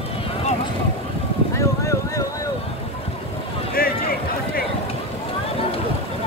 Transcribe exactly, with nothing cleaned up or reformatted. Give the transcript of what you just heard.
Ayo, ayo, ayo, ayo.